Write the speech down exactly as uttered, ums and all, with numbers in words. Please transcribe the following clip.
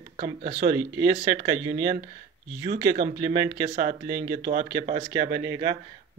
Sorry, A set का union you के complement के साथ लेंगे तो आपके पास क्या बनेगा?